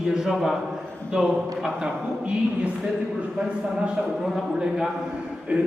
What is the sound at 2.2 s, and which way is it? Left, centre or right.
Speech, right.